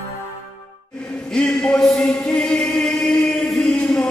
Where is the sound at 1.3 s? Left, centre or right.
Centre.